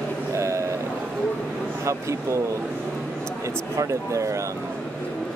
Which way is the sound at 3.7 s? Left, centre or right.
Right.